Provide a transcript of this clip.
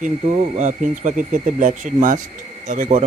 কিন্তু ফিঞ্চ পাখির ক্ষেত্রে black seed must. তবে গরম।